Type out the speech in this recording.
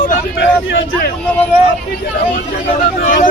আপনি যেটা বলছেন।